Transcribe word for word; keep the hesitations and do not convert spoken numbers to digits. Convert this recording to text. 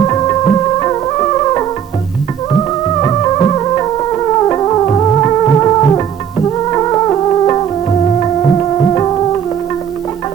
(no speech)